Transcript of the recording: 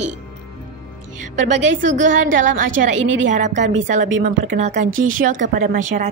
Berbagai suguhan dalam acara ini diharapkan bisa lebih memperkenalkan G-Shock kepada masyarakat.